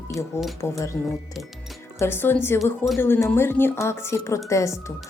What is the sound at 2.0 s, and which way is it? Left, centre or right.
Speech, left.